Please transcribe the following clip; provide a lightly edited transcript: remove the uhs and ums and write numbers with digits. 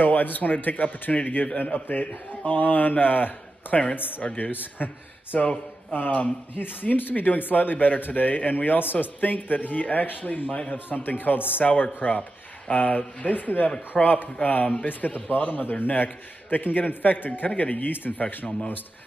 So I just wanted to take the opportunity to give an update on Clarence, our goose. So he seems to be doing slightly better today, and we also think that he actually might have something called sour crop. Basically, they have a crop basically at the bottom of their neck that can get infected, kind of get a yeast infection almost.